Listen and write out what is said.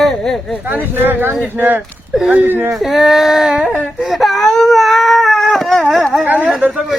কান্দিস না, কান্দিস না, কান্দিস না। কান্দিস না, তোর।